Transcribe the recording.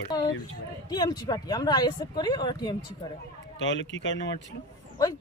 TMC party, আমরা ISF করি, ওরা টিএমসি করে। তাহলে কি কারণে মারছিল? ওই।